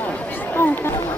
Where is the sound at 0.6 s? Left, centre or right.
Left.